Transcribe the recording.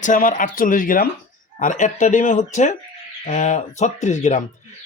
আমার 48 গ্রাম, আর একটা ডিমে হচ্ছে 36 গ্রাম।